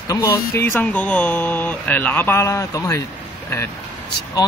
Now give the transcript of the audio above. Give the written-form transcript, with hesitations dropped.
咁個機身嗰個喇叭啦，咁係安。